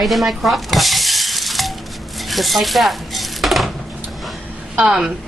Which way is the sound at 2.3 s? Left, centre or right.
Centre.